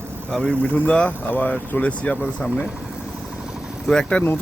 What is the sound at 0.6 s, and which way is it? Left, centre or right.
Speech, left.